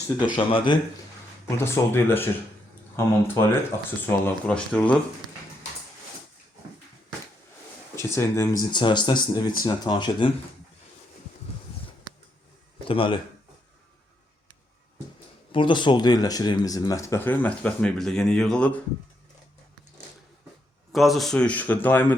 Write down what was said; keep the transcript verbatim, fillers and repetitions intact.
İsti döşəmədir. Burada solda yerləşir hamam, tualet, aksesuarlar quraşdırılıb. Keçək indi evimizin içərisindən sizin evin içinə tanış edim. Deməli, burada solda yerləşir evimizin mətbəxi. Mətbəx mebeli də yeni yığılıb. Qazı, suyu, işığı daimi.